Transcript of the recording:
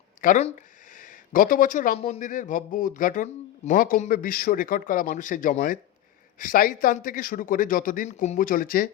কারণ গত বছর রাম মন্দিরের ভব্য উদ্ঘাটন, মহাকুম্ভে বিশ্ব রেকর্ড করা মানুষের জমায়েত, স্থায়ী স্থান থেকে শুরু করে যতদিন কুম্ভ চলেছে।